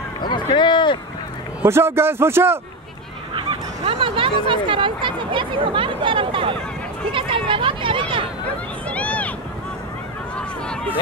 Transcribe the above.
Vamos, Chris. Push up, guys, push up. Vamos, vamos, Oscar. Ahorita se te hace, hijo. Vamos, Peralta. Fíjate el rebote ahorita.